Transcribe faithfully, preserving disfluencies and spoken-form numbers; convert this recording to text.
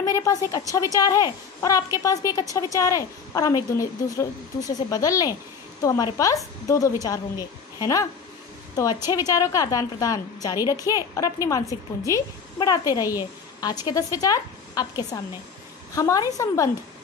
मेरे पास एक अच्छा विचार है और आपके पास भी एक अच्छा विचार है और हम एक दूसरे दूसरे से बदल लें तो हमारे पास दो दो विचार होंगे, है ना। तो अच्छे विचारों का आदान प्रदान जारी रखिए और अपनी मानसिक पूंजी बढ़ाते रहिए। आज के दस विचार आपके सामने। हमारे संबंध।